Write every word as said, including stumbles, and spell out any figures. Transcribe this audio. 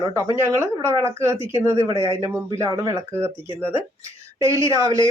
കേട്ടോ. അപ്പം ഞങ്ങൾ ഇവിടെ വിളക്ക് കത്തിക്കുന്നത് ഇവിടെ, അതിന്റെ മുമ്പിലാണ് വിളക്ക് കത്തിക്കുന്നത്. ഡെയിലി രാവിലെ.